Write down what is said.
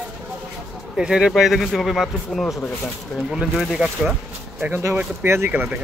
এই শাড়িটার প্রাইসও কিন্তু হবে মাত্র 1500 টাকা। ফ্রেন্ডস দেখেন গোল্ডেন জরি দিয়ে কাজ করা। এখন তো হবে একটা পেঁয়াজি কালার। দেখেন।